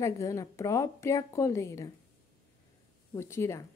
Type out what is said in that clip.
Estragando a própria coleira. Vou tirar.